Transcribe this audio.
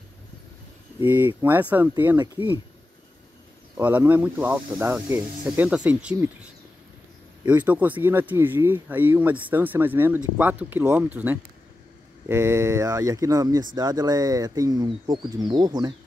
E com essa antena aqui, ó, ela não é muito alta, dá o quê? 70 centímetros. Eu estou conseguindo atingir aí uma distância mais ou menos de 4 quilômetros, né? E aqui na minha cidade ela tem um pouco de morro, né?